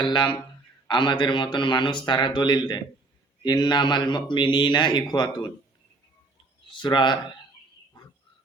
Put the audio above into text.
আমাদের মতন মানুষ, তারা দলিল দেয় ইন্নামাল মুমিনিনা ইখওয়াতুন, সূরা।